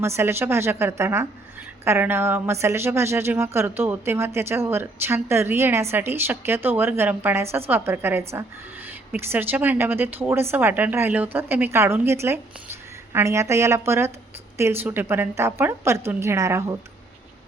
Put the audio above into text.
मसाल्याच्या भाज्या करताना, कारण मसाल्याच्या भाज्या जेव्हा करतो तेव्हा त्याच्यावर छान तर्री येण्यासाठी शक्यतोवर गरम पाण्याचाच वापर करायचा. मिक्सरच्या भांड्यामध्ये थोडंसं वाटण राहिलं होतं, ते मी काढून घेतलं आहे आणि आता याला परत तेल सुटेपर्यंत आपण परतून घेणार आहोत.